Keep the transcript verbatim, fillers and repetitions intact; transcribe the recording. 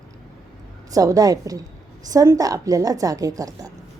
चौदा एप्रिल, संत आपल्याला जागे करतात.